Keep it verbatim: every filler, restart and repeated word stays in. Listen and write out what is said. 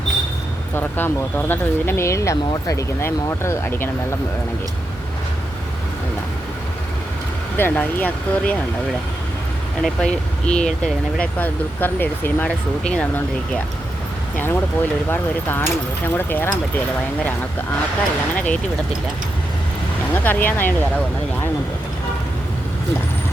തുറക്കാൻ പോകും. തുറന്നിട്ട് ഇതിന്റെ മേളിലാണ് മോട്ടർ അടിക്കുന്നത്. മോട്ടർ അടിക്കണം വെള്ളം വേണമെങ്കിൽ. കണ്ടോ, ഇത് കണ്ടോ, ഈ അക്വേറിയം കണ്ടോ ഇവിടെ? കണ്ടോ, ഇപ്പോൾ ഈ എഴുത്തെഴുതുന്നത് ഇവിടെ ഇപ്പോൾ ദുൽഖറിന്റെ ഒരു സിനിമയുടെ ഷൂട്ടിങ് നടന്നുകൊണ്ടിരിക്കുകയാണ്. ഞാനും കൂടെ പോയില്ല, ഒരുപാട് പേര് കാണുന്നുണ്ട്. പക്ഷെ അങ്ങോട്ട് കയറാൻ പറ്റുകയില്ല, ഭയങ്കര ആൾക്കാ ആൾക്കാരില്ല, അങ്ങനെ കയറ്റി വിടത്തില്ല. ഞങ്ങൾക്കറിയാവുന്നതുകൊണ്ട് കയറാൻ വന്നാലും ഞാനൊന്നും പോകത്തില്ല. എന്താ.